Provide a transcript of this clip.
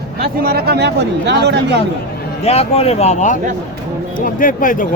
মাসি মারা কাম এখনই, না হলে ওটা নিয়ে নিবো। দেখো রে বাবা, তোমার দেখ পাই তো।